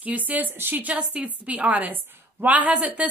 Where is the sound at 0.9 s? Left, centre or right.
Right.